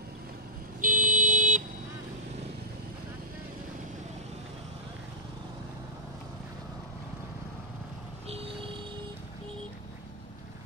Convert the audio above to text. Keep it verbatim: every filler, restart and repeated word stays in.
(no speech)